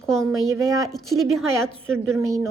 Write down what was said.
Olmayı veya ikili bir hayat sürdürmeyi.